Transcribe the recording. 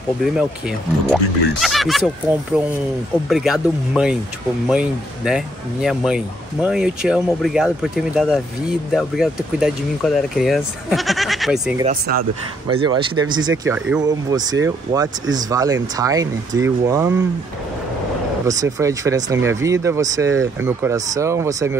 O problema é o quê? Tudo em inglês. E se eu compro um obrigado mãe? Tipo, mãe, né? Minha mãe. Mãe, eu te amo, obrigado por ter me dado a vida, obrigado por ter cuidado de mim quando eu era criança. Vai ser engraçado. Mas eu acho que deve ser isso aqui, ó. Eu amo você. What is Valentine? The one. Você foi a diferença na minha vida, você é meu coração, você é meu